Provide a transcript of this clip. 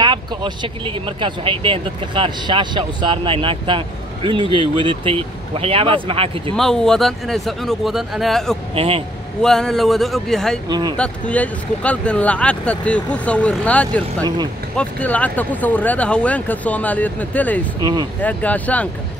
Qaabka oo shakligii markaas waxay dheheen dadka qaar shaasha u saarnay naagtan cunugay wadatay, waxyaabahaas maxaa ka jira? Ma wadan inaysan cunug wadan, anaa og. Waana la wada og yahay. Dadku yay isku qaldin lacagta tii ku sawirnaa jirtay. Qoftii lacagta ku sawirreeda haweenka Soomaaliyeed matelaysa ee gaashaanka.